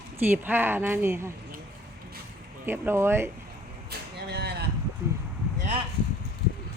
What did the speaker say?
จีบผ้านะนี่ค่ะ เรียบร้อย เนี่ยไม่ได้นะ เนี่ย